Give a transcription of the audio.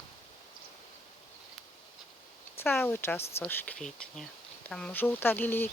Cały czas coś kwitnie. Tam żółta lilijka.